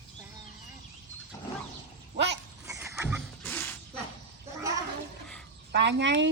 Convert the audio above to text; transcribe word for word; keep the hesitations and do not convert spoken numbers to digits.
ว้าย ปลาไง